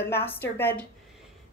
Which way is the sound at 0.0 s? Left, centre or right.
Centre.